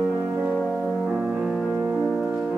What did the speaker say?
(no speech)